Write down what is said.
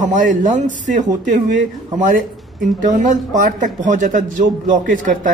हमारे लंग्स से होते हुए हमारे इंटरनल पार्ट तक पहुंच जाता है, जो ब्लॉकेज करता है।